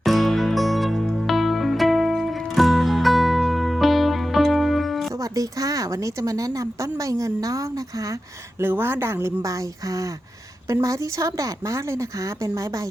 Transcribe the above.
สวัสดีค่ะ วันนี้จะมาแนะนำต้นใบเงินนอกนะคะ หรือว่าด่างริมใบค่ะ เป็นไม้ที่ชอบแดดมากเลยนะคะ เป็นไม้ใบ